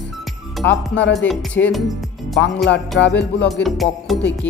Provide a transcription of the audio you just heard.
আপনারা দেখছেন বাংলা ট্রাভেল ব্লগের পক্ষ থেকে।